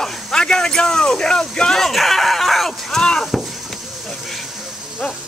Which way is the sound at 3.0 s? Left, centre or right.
Centre.